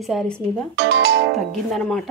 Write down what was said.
శారీస్ మీద తగ్గిందనమాట.